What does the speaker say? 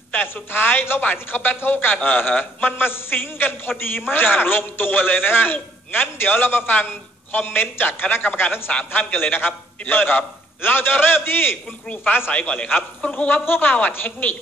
แต่สุดท้ายระหว่างที่เขา battle กัน อ่าฮะ มันมา sync กันพอดีมาก อย่างลงตัวเลยนะฮะ สนุกงั้นเดี๋ยวเรามาฟังคอมเมนต์จากคณะกรรมการทั้ง 3 ท่านกันเลยนะครับพี่เปิ้ล เยี่ยมครับ เราจะเริ่มที่คุณครูฟ้าใสก่อนเลยครับ คุณครูว่าพวกเราอะเทคนิค